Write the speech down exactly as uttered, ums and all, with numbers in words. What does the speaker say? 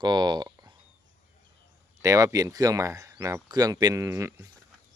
ก็ แต่ว่าเปลี่ยนเครื่องมานะครับ เครื่องเป็น